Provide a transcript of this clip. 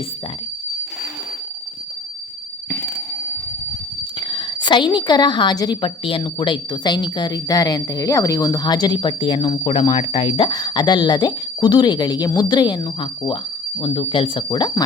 ಸೈನಿಕರ ಹಾಜರಿ ಪಟ್ಟಿಯನ್ನು ಕೂಡ ಇತ್ತು. ಸೈನಿಕರಿದ್ದಾರೆ ಅಂತ ಹೇಳಿ ಅವರಿಗೆ ಒಂದು ಹಾಜರಿ ಪಟ್ಟಿಯನ್ನು ಕೂಡ ಮಾಡ್ತಾ ಇದ್ದ. ಅದಲ್ಲದೆ ಕುದುರೆಗಳಿಗೆ ಮುದ್ರೆಯನ್ನು ಹಾಕುವ ಒಂದು ಕೆಲಸ ಕೂಡ.